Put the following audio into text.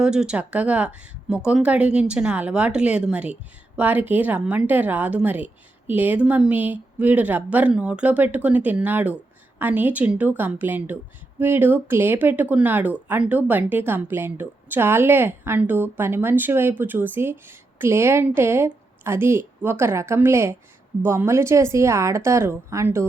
రోజు చక్కగా ముఖం కడిగించిన అలవాటు లేదు మరి. వారికి రమ్మంటే రాదు మరి. లేదు మమ్మీ, వీడు రబ్బర్ నోట్లో పెట్టుకుని తిన్నాడు అని చింటూ కంప్లైంటు. వీడు క్లే పెట్టుకున్నాడు అంటూ బంటి కంప్లైంటు. చాల్లే అంటూ పని మనిషి వైపు చూసి, క్లే అంటే అది ఒక రకంలే, బొమ్మలు చేసి ఆడతారు అంటూ.